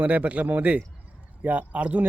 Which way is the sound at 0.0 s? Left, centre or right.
Right.